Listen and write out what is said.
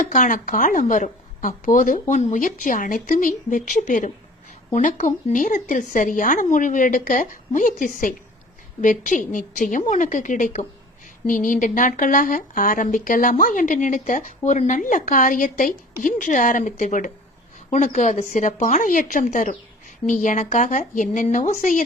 உனக்கான காலம் வரும். அப்போது உன் முயற்சி அனைத்துமே வெற்றி பெறும். உனக்கும் நேரத்தில் சரியான முடிவு எடுக்க முயற்சி செய். வெற்றி நிச்சயம் உனக்கு கிடைக்கும். நீ நீண்ட நாட்களாக ஆரம்பிக்கலாமா என்று நினைத்த ஒரு நல்ல காரியத்தை இன்று ஆரம்பித்து விடு. உனக்கு அது சிறப்பான ஏற்றம் தரும். நீ எனக்காக என்னென்னவோ செய்ய.